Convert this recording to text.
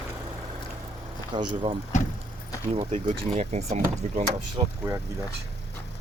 Pokażę Wam mimo tej godziny, jak ten samochód wygląda w środku. Jak widać,